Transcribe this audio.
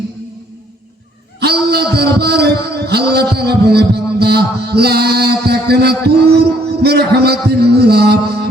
আল্লাহ দরবারে আল্লাহ তাআলা বলে, বান্দা, লা তাকনাতু মিন রাহমাতিল্লাহ।